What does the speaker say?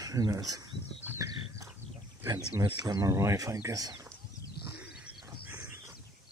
Who knows? Pat Smith, Lemuroid, I guess.